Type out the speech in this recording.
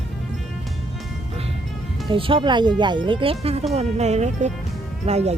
ใครชอบลายใหญ่ๆ เล็กๆนะคะทุกคนลายเล็กๆลายใหญ่